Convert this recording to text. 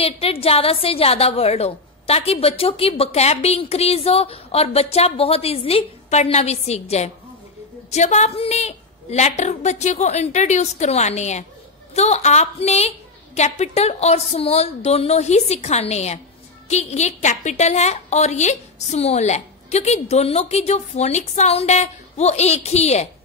Related ज्यादा से ज्यादा वर्ड हो, ताकि बच्चों की वोकैब भी इंक्रीज हो और बच्चा बहुत इजीली पढ़ना भी सीख जाए। जब आपने लेटर बच्चे को इंट्रोड्यूस करवाने हैं तो आपने कैपिटल और स्मॉल दोनों ही सिखाने हैं कि ये कैपिटल है और ये स्मॉल है, क्योंकि दोनों की जो फोनिक साउंड है वो एक ही है।